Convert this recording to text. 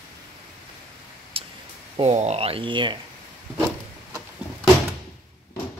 Oh yeah.